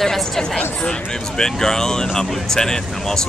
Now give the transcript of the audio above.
Their message of thanks. My name is Ben Garland. I'm a lieutenant, and I'm also